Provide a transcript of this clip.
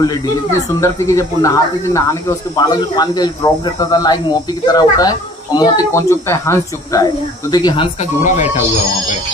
Ladies इतनी सुंदर थी कि जब वो नहाती थी, नहाने के उसके बालों से पानी का ड्रॉप गिरता था, लाइक मोती की तरह होता है। और मोती कौन चुगता है? हंस चुगता है। तो देखिए हंस का जोड़ा बैठा हुआ है वहाँ पे।